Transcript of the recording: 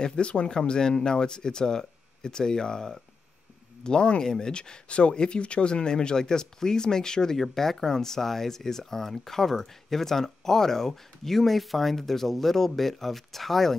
If this one comes in, now it's a long image. So if you've chosen an image like this, please make sure that your background size is on cover. If it's on auto, you may find that there's a little bit of tiling.